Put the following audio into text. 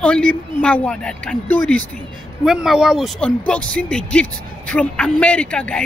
Only Mawah that can do this thing. When Mawah was unboxing the gift from America, guys.